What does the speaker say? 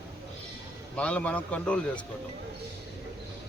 మనల్ని మనం కంట్రోల్ చేసుకోవటం.